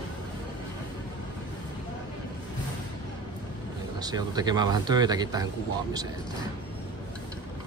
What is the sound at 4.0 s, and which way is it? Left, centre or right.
A man's voice, centre.